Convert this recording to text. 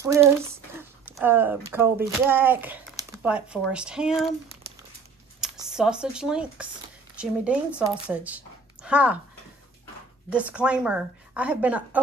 Swiss, Colby Jack, Black Forest ham, sausage links, Jimmy Dean sausage. Ha! Disclaimer, I have been an